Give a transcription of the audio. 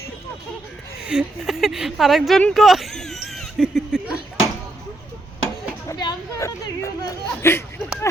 আরেকজন কই?